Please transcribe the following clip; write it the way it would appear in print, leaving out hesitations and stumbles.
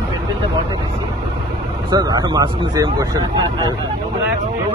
When will the water recede? Sir, I am asking the same question.